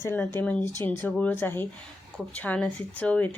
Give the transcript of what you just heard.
असेल ना ते म्हणजे चिंचगुळच आहे. खूप छान अशी चव येते.